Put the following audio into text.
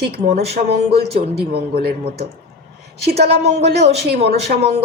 ঠিক মনসামঙ্গল চণ্ডীমঙ্গলের মতো। শীতলা মঙ্গলেও সেই মনসামঙ্গল।